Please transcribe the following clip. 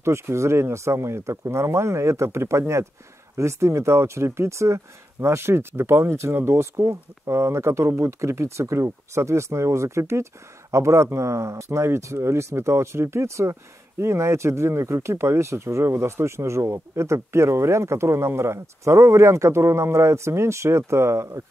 С точки зрения самый такой нормальный, это приподнять листы металлочерепицы, нашить дополнительно доску, на которую будет крепиться крюк, соответственно, его закрепить, обратно установить лист металлочерепицы и на эти длинные крюки повесить уже водосточный желоб. Это первый вариант, который нам нравится. Второй вариант, который нам нравится меньше, это